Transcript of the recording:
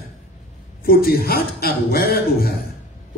Futihat abwabuha.